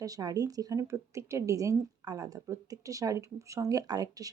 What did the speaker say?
শাড়ি, যেখানে প্রত্যেকটা ডিজাইন আলাদা, প্রত্যেকটা শাড়ির সঙ্গে আরেকটা।